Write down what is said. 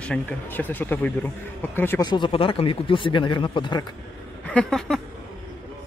Хорошенько. Сейчас я что-то выберу. Короче, пошел за подарком и купил себе, наверное, подарок.